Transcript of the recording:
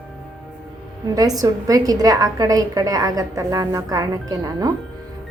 ಅಂದರೆ ಸುಡಬೇಕಿದ್ರೆ ಆ ಕಡೆ ಈ ಕಡೆ ಆಗತ್ತಲ್ಲ ಅನ್ನೋ ಕಾರಣಕ್ಕೆ ನಾನು.